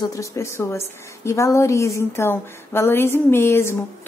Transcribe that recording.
Outras pessoas. E valorize, então, valorize mesmo.